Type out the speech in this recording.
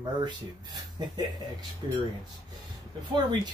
Immersive experience. Before we